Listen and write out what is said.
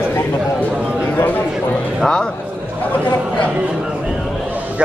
אה?